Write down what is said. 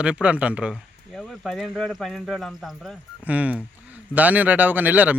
ఎప్పుడు అంటారు? ఎవరు 15 రోజులు 12 రోజులు అంటారు. ధాన్యం రెడీ అవ్వగానే వెళ్ళారా?